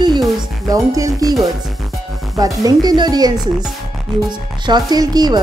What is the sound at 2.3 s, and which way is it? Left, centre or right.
Speech, centre.